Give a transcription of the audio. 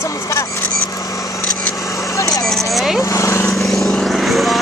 Someone's cat. Okay.